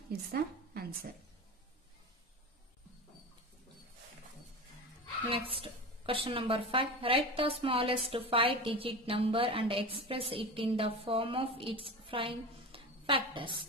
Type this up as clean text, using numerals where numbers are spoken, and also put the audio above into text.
Is the answer. Next, question number 5. Write the smallest 5-digit number and express it in the form of its prime factors.